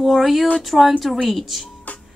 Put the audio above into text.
Who are you trying to reach?